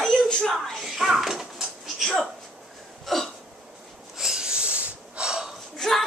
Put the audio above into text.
You try.